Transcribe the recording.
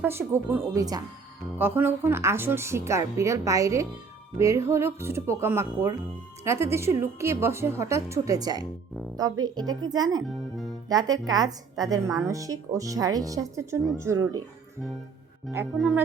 পাশে গোপন অভিযান। কখনো কখনো আসল শিকার বিড়াল বাইরে বের হলেও ছোট পোকামাকড় রাতের দৃশ্য লুকিয়ে বসে হঠাৎ ছুটে যায়। তবে এটা কি জানেন, রাতের কাজ তাদের মানসিক ও শারীরিক স্বাস্থ্যের জন্য জরুরি। এখন আমরা।